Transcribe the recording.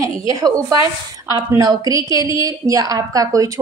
यह उपाय आप नौकरी के लिए या आपका कोई।